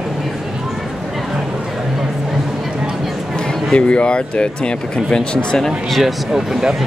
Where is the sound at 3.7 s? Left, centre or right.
Left.